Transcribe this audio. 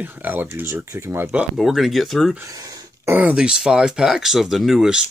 Allergies are kicking my butt, but we're going to get through these 5 packs of the newest